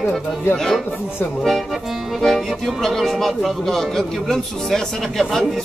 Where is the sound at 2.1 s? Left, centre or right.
Centre.